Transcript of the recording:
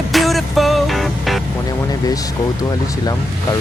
Beautiful. মনে মনে বেশ কৌতূহলী ছিলাম, কারণ।